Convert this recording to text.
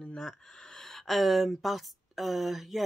And that. But yeah,